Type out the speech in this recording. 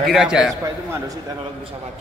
Kira aja ya. Vespa itu mengadopsi teknologi pesawat.